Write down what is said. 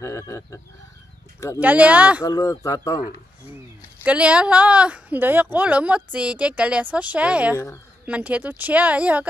Cái lia. Cái lúa ta tông. Cái lia lo, đối với cô lỡ một gì chứ cái lia số xe à. Mình thiệt tôi chia.